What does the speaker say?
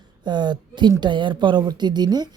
3টায়, এর পরবর্তী দিনে।